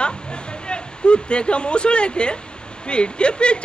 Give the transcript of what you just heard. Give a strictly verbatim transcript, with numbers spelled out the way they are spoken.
कुत्ते के मुसड़े के पीठ के पीछे।